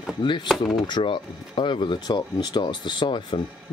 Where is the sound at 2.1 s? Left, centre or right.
Left.